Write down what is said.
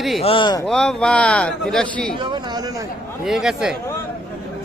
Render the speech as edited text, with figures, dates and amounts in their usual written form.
ও বা 83, ঠিক আছে।